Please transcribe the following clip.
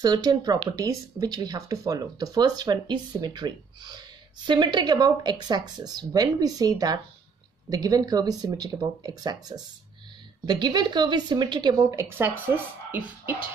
Certain properties which we have to follow. The first one is symmetry. Symmetric about x-axis. When we say that the given curve is symmetric about x-axis, the given curve is symmetric about x-axis if it